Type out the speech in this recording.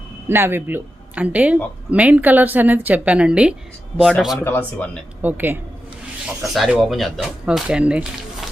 Navy blue. అంటే main colours అనేది చెప్పానండి. బార్డర్స్. 7 కలర్స్ ఇవన్నీ. ఓకే. ఒక్కసారి ఓపెన్ చేద్దాం. ఓకే అండి.